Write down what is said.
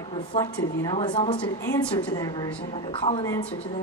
Reflective, you know, as almost an answer to their version, like a call and answer to their